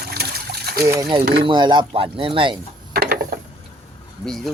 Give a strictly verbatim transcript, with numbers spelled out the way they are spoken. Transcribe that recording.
A N L lima lapan, main-main. B tu.